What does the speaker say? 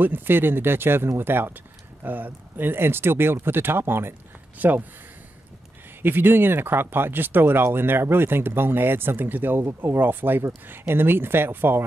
Wouldn't fit in the Dutch oven without, and still be able to put the top on it. So if you're doing it in a crock pot, just throw it all in there. I really think the bone adds something to the overall flavor, and the meat and fat will fall right.